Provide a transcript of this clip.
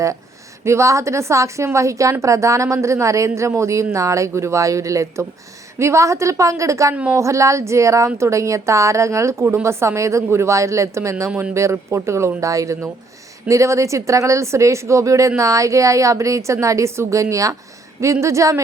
വിവാഹത്തിന് സാക്ഷ്യം വഹിക്കാൻ പ്രധാനമന്ത്രി നരേന്ദ്രമോദിയും നാളെ ഗുരുവായൂരിലെത്തും. വിവാഹത്തിൽ പങ്കെടുക്കാൻ മോഹൻലാൽ, ജയറാം തുടങ്ങിയ താരങ്ങൾ കുടുംബസമേതം ഗുരുവായൂരിലെത്തുമെന്ന് മുൻപേ റിപ്പോർട്ടുകളുണ്ടായിരുന്നു. നിരവധി ചിത്രങ്ങളിൽ സുരേഷ് ഗോപിയുടെ നായികയായി അഭിനയിച്ച നടി സുകന്യ വിന്ദുജ.